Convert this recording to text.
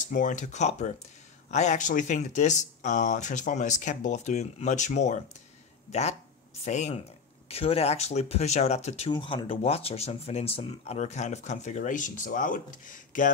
More into copper. I actually think that this transformer is capable of doing much more. That thing could actually push out up to 200 watts or something in some other kind of configuration. So I would guess.